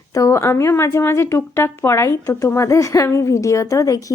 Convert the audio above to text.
তো আমিও মাঝে মাঝে টুকটাক পড়াই, তো তোমাদের আমি ভিডিওতেও দেখি।